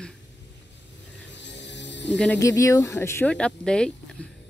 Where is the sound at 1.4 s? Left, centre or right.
Left.